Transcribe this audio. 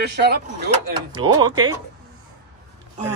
Just shut up and do it then. Oh, okay.